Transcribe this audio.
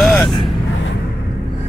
That.